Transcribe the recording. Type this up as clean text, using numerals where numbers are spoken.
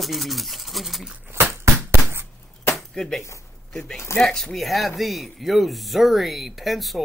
BBs. Good bait. Good bait. Next, we have the Yozuri pencil